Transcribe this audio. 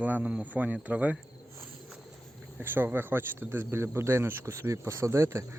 Зеленому фоні трави. Якщо ви хочете десь біля будиночку собі посадити.